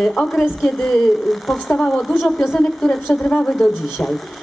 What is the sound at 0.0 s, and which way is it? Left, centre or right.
A woman's voice, centre.